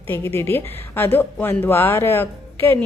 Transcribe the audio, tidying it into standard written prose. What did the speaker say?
ತೆಗೆದಿಡಿ. ಅದು ಒಂದು ವಾರಕ್ಕೆ.